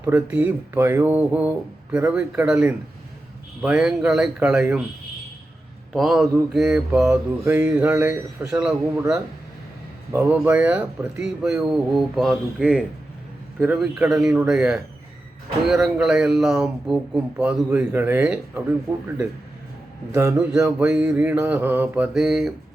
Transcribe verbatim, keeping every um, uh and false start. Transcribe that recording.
பிரதிபயோகோ பிறவிக்கடலின் பயங்களை களையும் பாதுகே பாதுகைகளே ஸ்பெஷலாக கூப்பிடுறார். பவபய பிரதீபயோகோ பாதுகே பிறவிக்கடலினுடைய துயரங்களை எல்லாம் போக்கும் பாதுகைகளே அப்படின்னு கூப்பிட்டுட்டு தனுஜ வைரிணா பதே.